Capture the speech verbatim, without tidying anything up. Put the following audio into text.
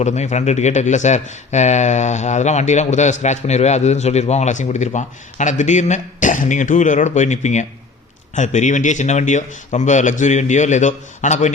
போட்டிருந்தீங்க. ஃப்ரெண்டுகிட்ட கேட்டு, இல்லை சார், அதெல்லாம் வண்டியெல்லாம் கொடுத்தா ஸ்க்ராட்ச் பண்ணிடுவேன், அது இதுன்னு சொல்லியிருப்பான், உங்களை அசிங்கப்படுத்திருப்பான். ஆனால் திடீர்னு நீங்கள் டூ வீலரோடு போய் நிற்பீங்க. அது பெரிய வண்டியோ சின்ன வண்டியோ, ரொம்ப லக்ஸுரி வண்டியோ இல்லை ஏதோ, ஆனால் போய்.